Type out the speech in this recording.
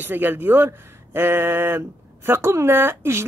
Gel diyor. Fekumna.